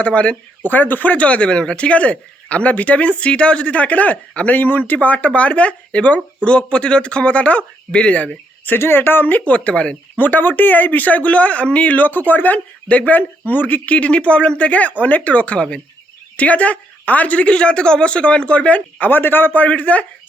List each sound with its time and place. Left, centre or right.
0.0 s speech: left
8.7 s speech: left
10.2 s speech: left